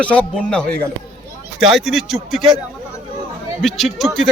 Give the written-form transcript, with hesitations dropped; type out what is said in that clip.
সব বন্যা হয়ে গেল। তাই তিনি চুক্তিকে বিচ্ছিন্ন চুক্তি।